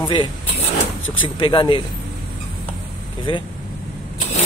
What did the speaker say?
Vamos ver se eu consigo pegar nele. Quer ver?